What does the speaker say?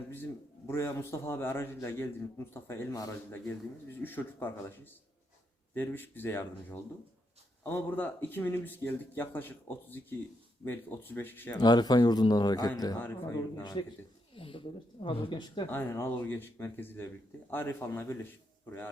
Bizim buraya Mustafa abi aracıyla geldiğimiz, Mustafa Elma aracıyla geldiğimiz, biz üç çocuk arkadaşız. Derviş bize yardımcı oldu. Ama burada iki minibüs geldik, yaklaşık 32 belki 35 kişiye kadar. Arifan yurdundan hareketle. Aynen, Arifan yurdundan Anadolu Gençlik. hareket ettik. Onu da belirt. Anadolu Gençlik'te. Aynen, Anadolu Gençlik Merkezi ile birlikte Arifan'la birleşip buraya.